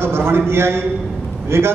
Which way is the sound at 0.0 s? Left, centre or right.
Right.